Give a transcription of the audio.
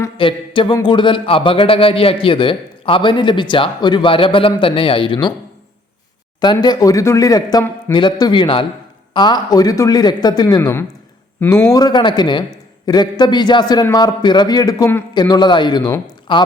ഏറ്റവും കൂടുതൽ അപകടകാരിയാക്കിയത് അവന് ലഭിച്ച ഒരു വരബലം തന്നെയായിരുന്നു. തന്റെ ഒരു തുള്ളി രക്തം നിലത്തു വീണാൽ ആ ഒരു തുള്ളി രക്തത്തിൽ നിന്നും നൂറുകണക്കിന് രക്തബീജാസുരന്മാർ പിറവിയെടുക്കും എന്നുള്ളതായിരുന്നു ആ.